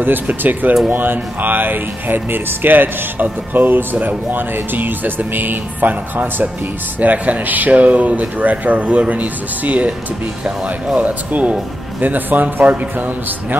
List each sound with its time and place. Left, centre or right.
0.0 s speech: right
11.0 s speech: right